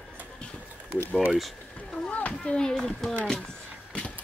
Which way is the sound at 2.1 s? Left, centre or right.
Left.